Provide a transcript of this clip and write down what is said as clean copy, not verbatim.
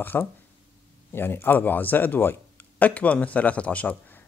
آخر، يعني 4 زائد y أكبر من 13.